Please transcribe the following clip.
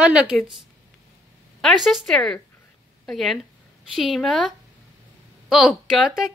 Oh, look, it's our sister again, Shima. Oh god, that